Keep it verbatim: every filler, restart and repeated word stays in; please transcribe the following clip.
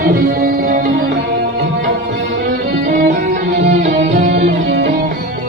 (no speech)